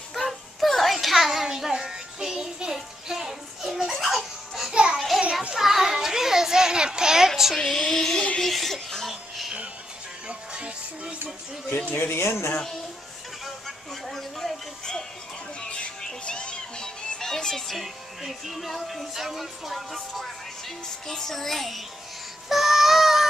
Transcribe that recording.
Poor Columbus, hands in a pond, in a pear tree. Get near the end now. There's a female. Bye.